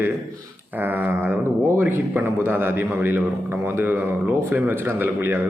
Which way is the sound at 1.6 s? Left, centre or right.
Right.